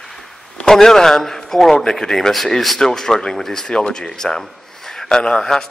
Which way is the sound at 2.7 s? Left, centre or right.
Centre.